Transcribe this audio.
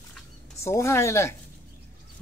Số 2 này.